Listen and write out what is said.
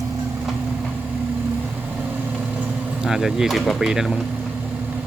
น่าจะ20 กว่าปีได้แล้วมั้ง